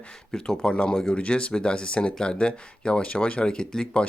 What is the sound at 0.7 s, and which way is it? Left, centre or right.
Speech, left.